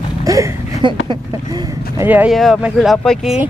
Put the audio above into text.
Ayo ayo, meh golek apa iki?